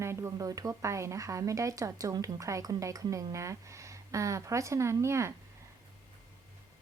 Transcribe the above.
นายดวงโดยทั่วไปนะคะ ไม่ได้เจาะจงถึงใครคนใดคนหนึ่งนะ เพราะฉะนั้นเนี่ย